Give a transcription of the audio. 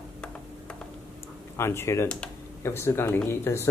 按确认，F4-01，这是。